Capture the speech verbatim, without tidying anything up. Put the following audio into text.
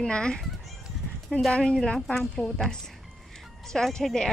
Na. Ang dami nila, parang prutas. So, I'll check the.